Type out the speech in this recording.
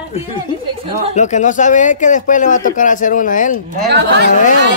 Lo que no sabe es que después le va a tocar hacer una a él. A ver.